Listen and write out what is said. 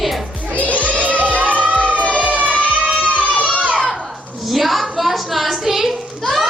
Як ваш настрій?